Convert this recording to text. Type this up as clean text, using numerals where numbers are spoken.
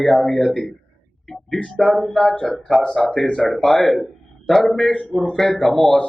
આવી હતી. ઇંગ્લિશ દારૂના જથ્થા સાથે ઝડપાયેલ ધર્મેશ ઉર્ફે ધમો.